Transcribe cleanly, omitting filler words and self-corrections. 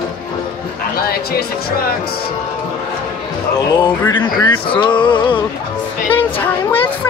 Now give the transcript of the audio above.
I like chasing trucks. I love eating pizza. Spending time with